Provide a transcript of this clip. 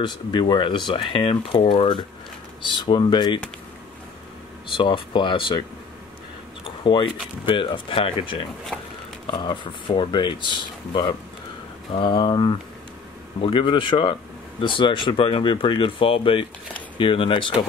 Beware, this is a hand-poured swimbait, soft plastic. It's quite a bit of packaging for 4 baits, but we'll give it a shot. This is actually probably going to be a pretty good fall bait here in the next couple.